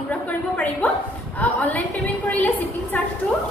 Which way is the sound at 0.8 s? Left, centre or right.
Left.